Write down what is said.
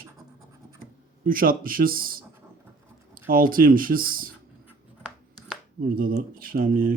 3 atmışız. 6 yemişiz. Burada da ikramiye.